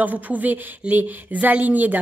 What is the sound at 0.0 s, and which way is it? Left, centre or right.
A woman's voice, right.